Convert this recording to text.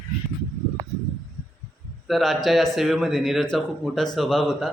तर आजच्या या सेवेमध्ये नीरजचा खूप मोठा सहभाग होता.